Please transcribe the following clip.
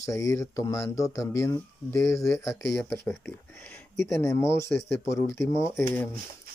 A ir tomando también desde aquella perspectiva. Y tenemos por último.